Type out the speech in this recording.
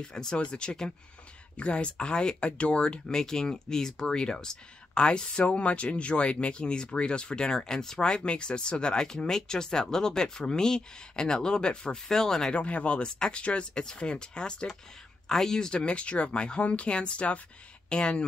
And so is the chicken. You guys, I adored making these burritos. I so much enjoyed making these burritos for dinner, and Thrive makes it so that I can make just that little bit for me and that little bit for Phil, and I don't have all this extras. It's fantastic. I used a mixture of my home canned stuff and